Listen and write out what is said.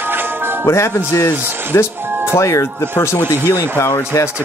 What happens is this player, the person with the healing powers, has to